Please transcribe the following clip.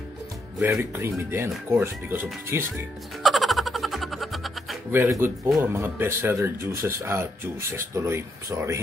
Very creamy din, of course, because of the cheesecake. Very good po ang mga bestseller juices. Juices tuloy. Sorry.